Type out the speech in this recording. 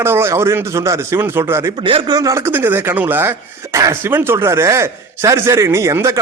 கடவுள் அவர் என்று சொல்றாரு, சிவன் சொல்றாரு. இப்ப நேருக்கு நேர் நடக்குதுங்க இது கனவுல. சிவன் சொல்றாரு, சரி சரி, நீ எந்த